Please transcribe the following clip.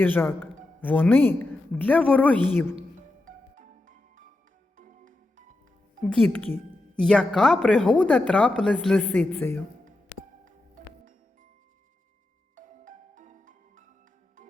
Їжак. Вони для ворогів. Дітки, яка пригода трапилась з лисицею?